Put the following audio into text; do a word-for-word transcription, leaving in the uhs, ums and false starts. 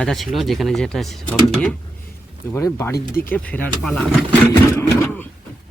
যা ছিল যেখানে যেটা সব নিয়ে এবারে বাড়ির দিকে ফেরার পালা।